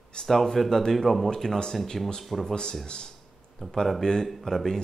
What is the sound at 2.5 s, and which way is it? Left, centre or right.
Speech, centre.